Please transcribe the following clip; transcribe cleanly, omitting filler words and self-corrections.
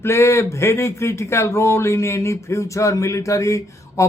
Play a very critical role in any future military.